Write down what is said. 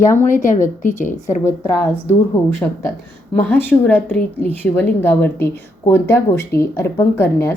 यामुळे त्या व्यक्तीचे सर्व त्रास दूर होऊ शकतात. महाशिवरात्री शिवलिंगावरती कोणत्या गोष्टी अर्पण करण्यास?